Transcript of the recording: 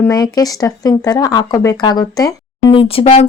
ಮೇಕೆ ಸ್ಟಫಿಂಗ್ ತರ ಹಾಕೋಬೇಕಾಗುತ್ತೆ. ನಿಜವಾಗ್ಲೂ.